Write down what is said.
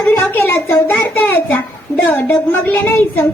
आग्रह केला 14 अर्थ याचा. ड डगमगले नाही.